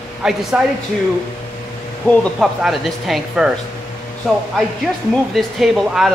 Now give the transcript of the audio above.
I decided to pull the pups out of this tank first. So I just moved this table out.